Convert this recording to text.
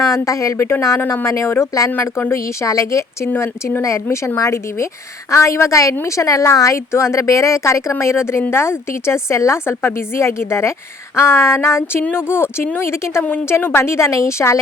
ಅಂತ ಹೇಳಿಬಿಟ್ಟು ನಾನು ನಮ್ಮ ಮನೆಯವರು ಪ್ಲ್ಯಾನ್ ಮಾಡಿಕೊಂಡು ಈ ಶಾಲೆಗೆ ಚಿನ್ನುನ ಅಡ್ಮಿಷನ್ ಮಾಡಿದ್ದೀವಿ. ಇವಾಗ ಅಡ್ಮಿಷನ್ ಎಲ್ಲ ಆಯಿತು. ಅಂದರೆ ಬೇರೆ ಕಾರ್ಯಕ್ರಮ ಇರೋದ್ರಿಂದ ಟೀಚರ್ಸ್ ಎಲ್ಲ ಸ್ವಲ್ಪ ಬ್ಯುಸಿಯಾಗಿದ್ದಾರೆ. ನಾನು ಚಿನ್ನು ಇದಕ್ಕಿಂತ ಮುಂಚೆನೂ ಬಂದಿದ್ದಾನೆ ಈ ಶಾಲೆಗೆ.